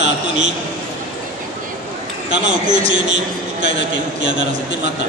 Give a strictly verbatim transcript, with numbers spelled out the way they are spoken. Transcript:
後に球を空中にいっかいだけ浮き上がらせて、また。